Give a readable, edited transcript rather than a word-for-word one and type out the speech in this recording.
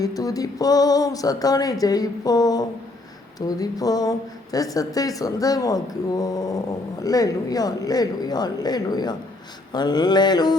துதிப்போம், சாத்தானை ஜெயிப்போம், துதிப்போம், தேசத்தை சொந்தமாக்குவோம். அல்லேலூயா, அல்லேலூயா, அல்லேலூயா, அல்லேலூயா.